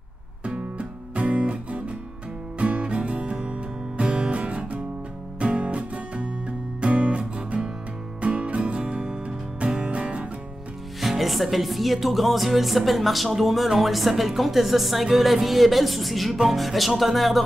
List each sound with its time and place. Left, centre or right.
0.5 s music: right
11.0 s music: centre